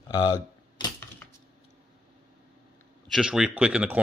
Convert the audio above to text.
Just real quick in the corner.